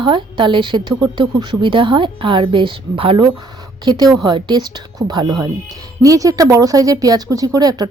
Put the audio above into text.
হয় তাহলে সেদ্ধ করতেও খুব সুবিধা হয় আর বেশ ভালো খেতেও হয়, টেস্ট খুব ভালো হয়। নিয়েছি একটা বড় সাইজের পেঁয়াজ কুচি করে, একটা।